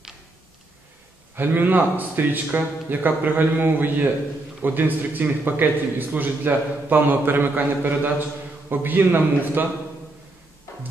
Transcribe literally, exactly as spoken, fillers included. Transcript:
Гальмівна стрічка, яка пригальмовує один з фрикційних пакетів і служить для плавного перемикання передач, обгінна муфта.